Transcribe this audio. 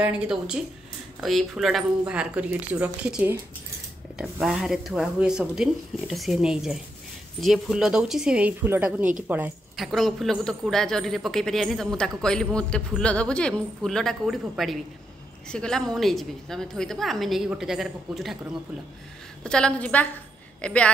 ଆଣିକି ଦେଉଛି। ଆଉ ଏଇ ଫୁଲଟା ମୁଁ ବାହାର କରିକି ଏଠି ଯେଉଁ ରଖିଛି, ଏଇଟା ବାହାରେ ଥୁଆ ହୁଏ ସବୁଦିନ, ଏଇଟା ସିଏ ନେଇଯାଏ। ଯିଏ ଫୁଲ ଦେଉଛି ସେ ଏଇ ଫୁଲଟାକୁ ନେଇକି ପଳାଏ। ଠାକୁରଙ୍କ ଫୁଲକୁ ତ କୁଡ଼ା ଜରିରେ ପକାଇ ପାରିବାନି, ତ ମୁଁ ତାକୁ କହିଲି, ମୁଁ ମୋତେ ଫୁଲ ଦେବୁ ଯେ ମୁଁ ଫୁଲଟା କେଉଁଠି ଫୋପାଡ଼ିବି? ସେ କହିଲା, ମୁଁ ନେଇଯିବି, ତମେ ଥୋଇଦେବ, ଆମେ ନେଇକି ଗୋଟେ ଜାଗାରେ ପକାଉଛୁ ଠାକୁରଙ୍କ ଫୁଲ। ତ ଚାଲନ୍ତୁ ଯିବା ଏବେ।